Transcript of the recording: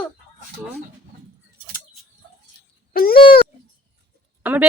আমার।